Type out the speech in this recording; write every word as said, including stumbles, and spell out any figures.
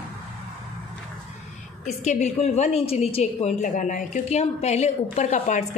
इसके बिल्कुल one inch नीचे एक पॉइंट लगाना है, क्योंकि हम पहले ऊपर का पार्ट्स।